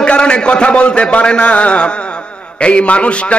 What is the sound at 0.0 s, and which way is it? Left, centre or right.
A man's voice, left.